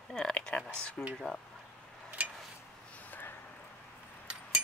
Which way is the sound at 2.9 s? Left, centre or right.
Left.